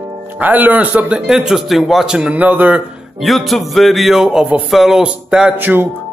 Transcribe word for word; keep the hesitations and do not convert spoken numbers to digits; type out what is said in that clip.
I learned something interesting watching another YouTube video of a fellow statue.